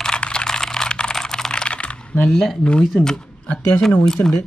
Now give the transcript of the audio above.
നല്ല നോയ്സ് ഉണ്ട്, അത്യാവശ്യം നോയ്സ് ഉണ്ട്.